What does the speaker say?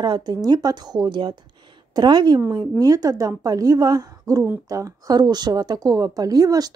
Не подходят. Травим мы методом полива грунта. Хорошего такого полива,